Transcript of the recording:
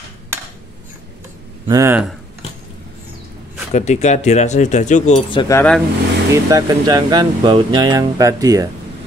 Nah, ketika dirasa sudah cukup, sekarang kita kencangkan bautnya yang tadi ya.